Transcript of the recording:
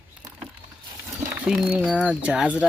চিংড়ি মাছ, ঝাঁঝরা।